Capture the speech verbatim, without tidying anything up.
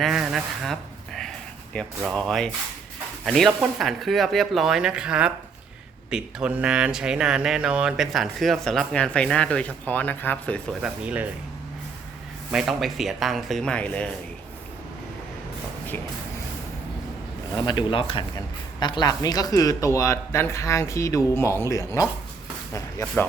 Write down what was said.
หน้านะครับ เรียบร้อย อันนี้เราพ่นสารเคลือบเรียบร้อยนะครับ ติดทนนานใช้นานแน่นอน เป็นสารเคลือบสำหรับงานไฟหน้าโดยเฉพาะนะครับ สวยๆแบบนี้เลย ไม่ต้องไปเสียตังค์ซื้อใหม่เลย โอเค เดี๋ยวเรามาดูรอบคันกัน หลักๆนี่ก็คือตัวด้านข้างที่ดูหมองเหลืองเนาะ เรียบร้อย